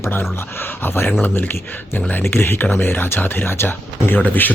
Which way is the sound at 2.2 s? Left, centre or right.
Left.